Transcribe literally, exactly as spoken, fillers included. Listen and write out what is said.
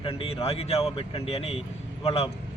పెట్టండి, రాగి జావ పెట్టండి అని ఇవాళ.